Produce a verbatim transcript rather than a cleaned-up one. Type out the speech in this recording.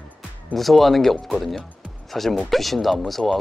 무서워하는 게 없거든요. 사실 뭐 귀신도 안 무서워하고.